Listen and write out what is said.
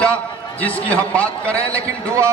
जिसकी हम बात करें, लेकिन।